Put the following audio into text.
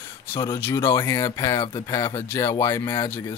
So the judo hand path, the path of jet white magic, is